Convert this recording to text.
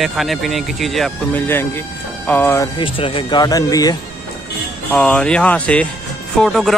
खाने पीने की चीज़ें आपको मिल जाएंगी और इस तरह के गार्डन भी है। और यहाँ से फोटोग्राफ।